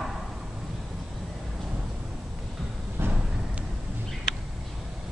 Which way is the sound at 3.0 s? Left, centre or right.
Right.